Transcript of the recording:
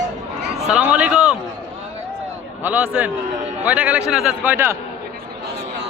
সালাম আলাইকুম, ভালো আছেন? কয়টা কালেকশন আছে আজকে? কয়টা?